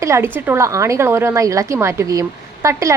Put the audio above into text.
അടിച്ചിട്ടുള്ള ആണികൾ ഓരോന്നായി ഇളക്കി മാറ്റുകയും തട്ടിൽ.